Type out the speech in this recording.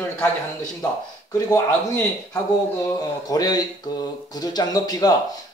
가게 하는 것입니다. 그리고 아궁이하고 그 고래의 그 구들장 높이가